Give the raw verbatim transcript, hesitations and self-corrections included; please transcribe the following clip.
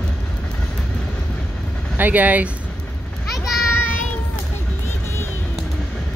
Hi guys! Hi guys!